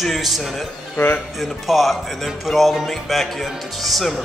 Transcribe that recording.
Juice in it, right, in the pot, and then put all the meat back in to simmer.